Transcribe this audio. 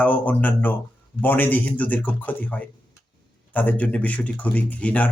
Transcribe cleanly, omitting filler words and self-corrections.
অন্যান্য বনেদি হিন্দুদের খুব ক্ষতি হয়। তাদের জন্য বিষয়টি খুবই ঘৃণার।